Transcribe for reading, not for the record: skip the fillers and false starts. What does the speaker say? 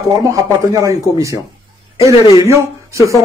Obligatoirement appartenir à une commission. Et les réunions se feront.